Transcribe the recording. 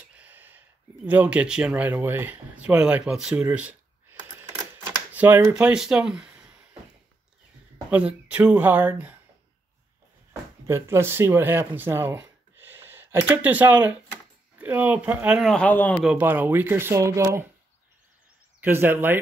They'll get you in right away. That's what I like about Suters. So I replaced them. Wasn't too hard. But let's see what happens now. I took this out, I don't know how long ago, about a week or so ago, because that light